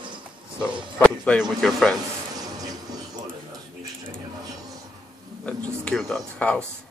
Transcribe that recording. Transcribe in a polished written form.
So try to play with your friends. Let's just kill that house.